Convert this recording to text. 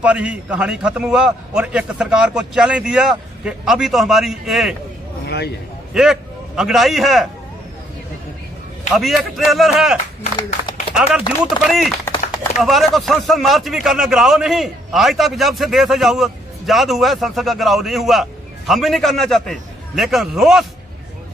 पर ही कहानी खत्म हुआ और एक सरकार को चैलेंज दिया कि अभी तो हमारी ये एक अंगड़ाई है, अभी एक ट्रेलर है, अगर जरूरत पड़ी तो हमारे को संसद मार्च भी करना, घेराव नहीं। आज तक जब से देश आजाद हुआ है, संसद का घेराव नहीं हुआ, हम भी नहीं करना चाहते, लेकिन रोज।